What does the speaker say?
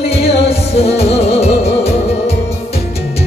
이었어.